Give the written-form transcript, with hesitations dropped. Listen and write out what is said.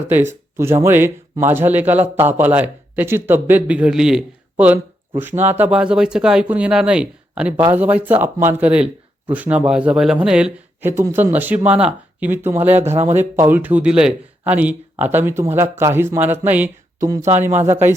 करतेस? तुझ्यामुळे माझ्या लेकाला ताप आलाय, त्याची तब्येत बिघडलीये. पण कृष्णा आता बाळजाबाईचं काय ऐकून घेणार नाही आणि बाळजाबाईचा अपमान करेल. कृष्णा बाळजाबाईला म्हणेल, हे तुमचं नशीब माना की मी तुम्हाला या घरामध्ये पाऊल ठेवू दिलंय आणि आता मी तुम्हाला काहीच मानत नाही, तुमचा आणि माझा काही.